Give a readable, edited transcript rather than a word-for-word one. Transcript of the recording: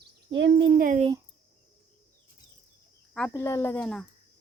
ఏం బిందె అది? ఆ పిల్లలదేనా?